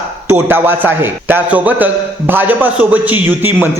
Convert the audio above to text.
तोटावाच आहे. त्यासोबतच भाजपासोबतची युती मंत्री.